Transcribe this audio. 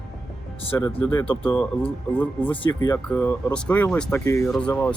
Серед людей, тобто листівки як розклеїлись, так і роздавались.